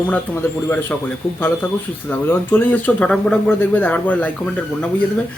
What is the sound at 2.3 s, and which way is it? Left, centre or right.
Speech, centre.